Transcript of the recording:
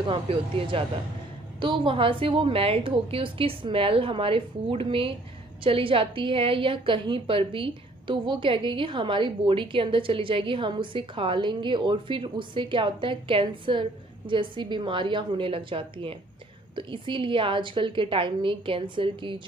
जगह पे होती है ज़्यादा, तो वहाँ से वो मेल्ट होके उसकी स्मेल हमारे फूड में चली जाती है या कहीं पर भी, तो वो क्या कहेगी हमारी बॉडी के अंदर चली जाएगी, हम उसे खा लेंगे और फिर उससे क्या होता है, कैंसर जैसी बीमारियां होने लग जाती हैं। तो इसीलिए आजकल के टाइम में कैंसर की।